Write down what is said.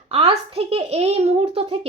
আজ থেকে, এই মুহূর্ত থেকে।